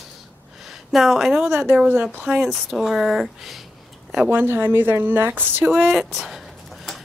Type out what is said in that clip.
Now, I know that there was an appliance store at one time either next to it.